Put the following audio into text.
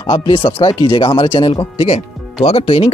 आप please subscribe कीजिएगा हमारे चैनल को, ठीक है। तो अगर ट्रेनिंग